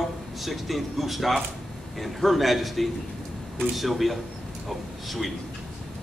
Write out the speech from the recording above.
XVI Gustav and Her Majesty Queen Silvia of Sweden.